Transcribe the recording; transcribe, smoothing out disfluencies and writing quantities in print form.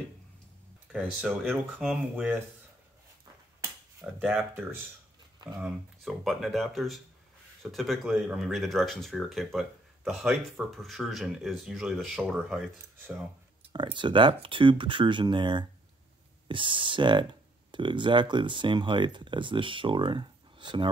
Okay, so it'll come with adapters, so button adapters. So typically, I mean, read the directions for your kit, but the height for protrusion is usually the shoulder height. So, all right, so that tube protrusion there is set to exactly the same height as this shoulder. So now